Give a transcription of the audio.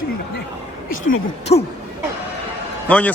Isto no. Но не.